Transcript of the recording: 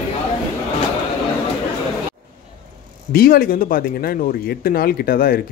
தீபாவளிக்கு வந்து பார்த்தீங்கன்னா இன்னும் ஒரு 8 நாள் கிட்ட தான் இருக்குது.